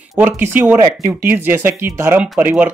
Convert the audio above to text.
और किसी और एक्टिविटीज जैसे कि धर्म परिवर्तन।